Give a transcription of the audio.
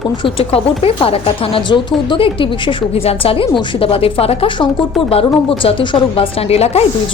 গোপন সূত্রে খবর পেয়ে ফারাক্কা থানার যৌথ উদ্যোগে একটি বিশেষ অভিযান চালিয়ে মুর্শিদাবাদের ফারাক্কা শঙ্করপুর 12 নম্বর জাতীয় সড়ক বাসস্ট্যান্ড এলাকায় দুই